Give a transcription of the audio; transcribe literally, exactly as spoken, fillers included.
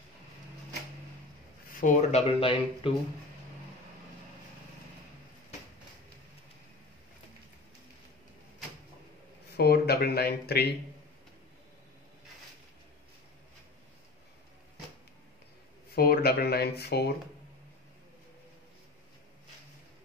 Four double nine two, four double nine three, four double nine four.